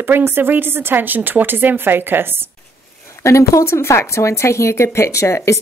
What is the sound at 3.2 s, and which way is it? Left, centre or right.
Speech, left.